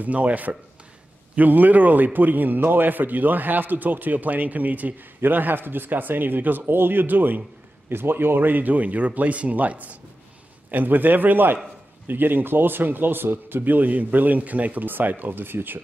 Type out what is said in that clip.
No effort. You're literally putting in no effort. You don't have to talk to your planning committee. You don't have to discuss anything because all you're doing is what you're already doing. You're replacing lights. And with every light, you're getting closer and closer to building a brilliant connected site of the future.